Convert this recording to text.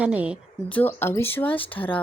जो अविश्वास ठराव.